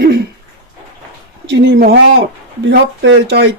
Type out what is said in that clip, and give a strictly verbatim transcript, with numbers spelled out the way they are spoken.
যিনি মহৎ বৃহত্তের চাই।